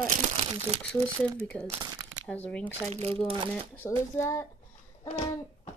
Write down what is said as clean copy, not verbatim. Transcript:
It's exclusive because it has the Ringside logo on it. So there's that. And then